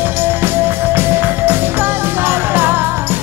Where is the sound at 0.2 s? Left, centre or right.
Right.